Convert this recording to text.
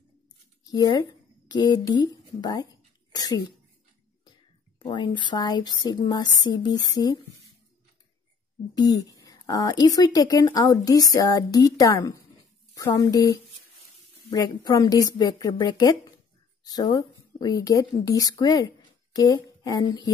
Here KD by 3. 0.5 sigma CBC B. If we taken out this D term from this bracket, so we get D square K, and here.